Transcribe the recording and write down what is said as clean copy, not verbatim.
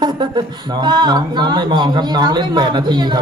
น้องไม่มองครับ น้องเล่น8 นาทีครับ